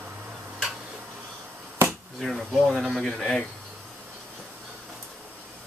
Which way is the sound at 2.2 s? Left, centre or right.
Centre.